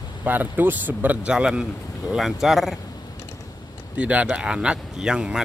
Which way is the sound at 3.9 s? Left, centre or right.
Right.